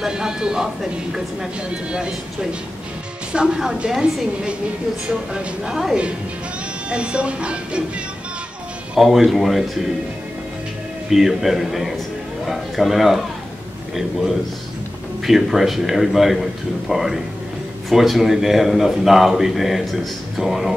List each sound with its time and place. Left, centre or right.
0.0 s a woman's voice: centre
1.9 s a woman's voice: centre
3.3 s a woman's voice: centre
6.9 s speech: right
8.9 s a man's voice: centre
11.1 s a man's voice: centre
15.2 s a man's voice: centre